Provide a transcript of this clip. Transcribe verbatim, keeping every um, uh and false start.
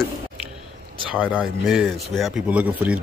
Tie-dye mids. We have people looking for these.